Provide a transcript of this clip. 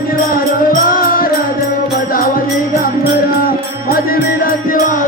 वारंवार देव बजावा दिगंबरा, माझी विनंती.